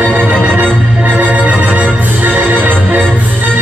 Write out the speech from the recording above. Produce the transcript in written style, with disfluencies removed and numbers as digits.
(no speech)